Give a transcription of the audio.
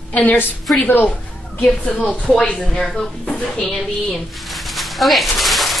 And there's pretty little gifts and little toys in there, little pieces of candy and okay.